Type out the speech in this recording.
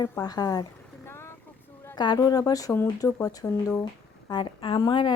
পাহাড়। কারোর আবার সমুদ্র পছন্দ, আর আমার।